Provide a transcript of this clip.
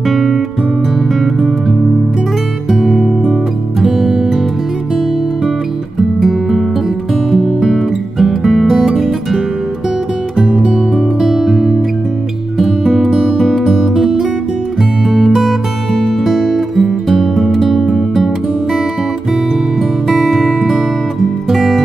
(no speech)